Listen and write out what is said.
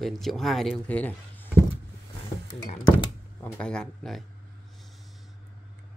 Bên 1,2 triệu đi không thế này. Gắn, có một cái gắn đây.